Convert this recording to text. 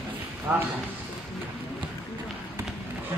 Grazas.